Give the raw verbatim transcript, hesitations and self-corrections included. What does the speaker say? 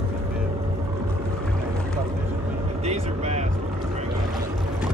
These are bass.